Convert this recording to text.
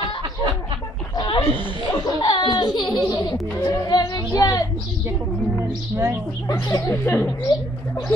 Ouais.